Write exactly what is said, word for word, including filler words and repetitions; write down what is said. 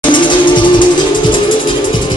(no speech)